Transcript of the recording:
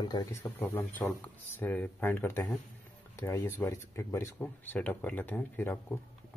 करके इसका problem solve से फाइंड करते हैं। तो आइए एक बार इसको सेटअप कर लेते हैं, फिर आपको।